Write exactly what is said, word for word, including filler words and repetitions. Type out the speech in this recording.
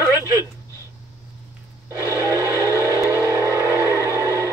Engines.